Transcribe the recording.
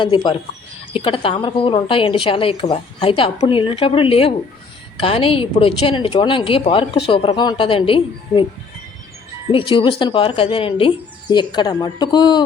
Gandhi park. ఇక్కడ తామర పువ్వులు ఉంటాయండి చాలా ఎక్కువ. అయితే అప్పుడు నేను వెళ్ళేటప్పుడు లేవు, కానీ ఇప్పుడు వచ్చానండి చూడడానికి. పార్క్ సూపర్గా ఉంటుందండి. మీకు చూపిస్తున్న పార్క్ అదేనండి. ఇక్కడ మట్టుకు.